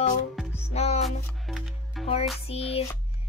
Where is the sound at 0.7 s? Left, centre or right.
Left.